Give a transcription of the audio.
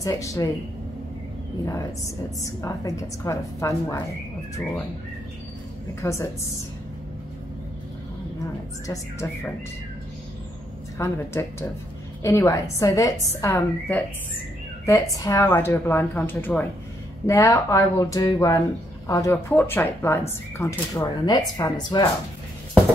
It's actually, you know, it's I think it's quite a fun way of drawing because it's, I don't know, it's just different. It's kind of addictive. Anyway, so that's how I do a blind contour drawing. Now I will do one, I'll do a portrait blind contour drawing, and that's fun as well.